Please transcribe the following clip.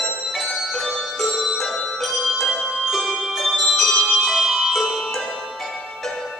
(no speech)